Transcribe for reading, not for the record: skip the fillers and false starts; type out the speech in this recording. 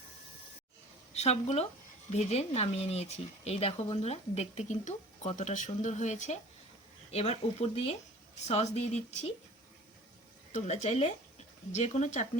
সবগুলো ভেজে নামিয়ে নিয়েছি। এই দেখো বন্ধুরা, দেখতে কিন্তু কতটা সুন্দর হয়েছে। এবার উপর দিয়ে সস দিয়ে দিচ্ছি। তোমরা চাইলে যে কোনো চাটনি।